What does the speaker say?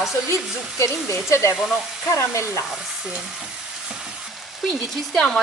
Gli zuccheri invece devono caramellarsi. Quindi ci stiamo